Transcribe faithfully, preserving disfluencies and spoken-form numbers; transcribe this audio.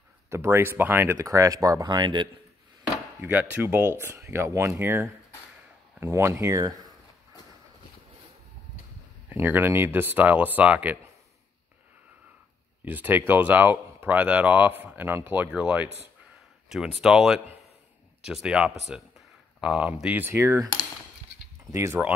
The brace behind it, the crash bar behind it, you got two bolts. You got one here and one here. And you're gonna need this style of socket. You just take those out, pry that off, and unplug your lights. To install it, just the opposite. Um, these here, these were